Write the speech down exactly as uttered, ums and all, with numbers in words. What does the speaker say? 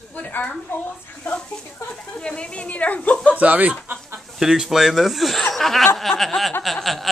Would armholes help? Yeah, maybe you need armholes. Sabi, can you explain this?